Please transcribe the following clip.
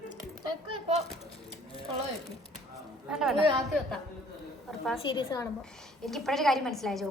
വേണ്ട വേണ്ട. സീരീസ് കാണുമ്പോൾ. എനിക്ക് ഇപ്പോഴൊരു കാര്യം മനസ്സിലായി.